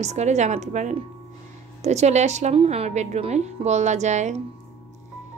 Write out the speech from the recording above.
করে জানাতে পারেন। তো চলে আসলাম আমার বেডরুমে, বলা যায়।